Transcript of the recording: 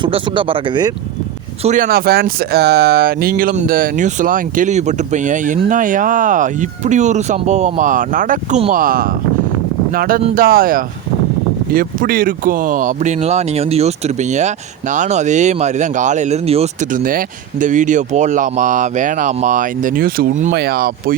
சுட சுட பறக்குது. சூர்யானா ஃபேன்ஸ், நீங்களும் இந்த நியூஸ்லாம் கேள்விப்பட்டிருப்பீங்க. என்னையா இப்படி ஒரு சம்பவமா நடக்குமா, நடந்தா எப்படி இருக்கும் அப்படின்லாம் நீங்கள் வந்து யோசிச்சிருப்பீங்க. நானும் அதே மாதிரி தான் காலையிலேருந்து யோசிச்சுட்டு இருந்தேன். இந்த வீடியோ போடலாமா வேணாமா, இந்த நியூஸ் உண்மையா பொய்.